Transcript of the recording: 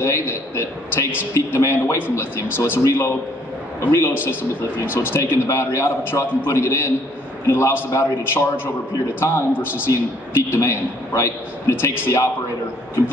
That takes peak demand away from lithium. So it's a reload system with lithium. So it's taking the battery out of a truck and putting it in, and it allows the battery to charge over a period of time versus seeing peak demand, right? And it takes the operator completely.